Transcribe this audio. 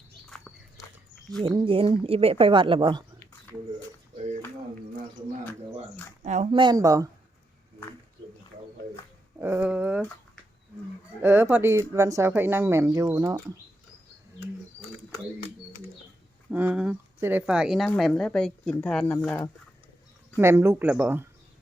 เย็นเย็นอีเบะไปวัดแล้วบ่ ไปนอนหน้าสนามแต่ว่า เอาแม่นบ่ เออ เออ พอดีวันเสาร์เขาอีนางแหม่มอยู่เนาะ ไปอีก สิได้ฝากอีนางแหม่มแล้วไปกินทานนำลาวแหม่มลูกแล้วบ่